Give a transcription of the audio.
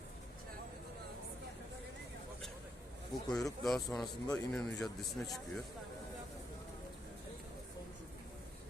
Bu kuyruk daha sonrasında İnönü Caddesi'ne çıkıyor.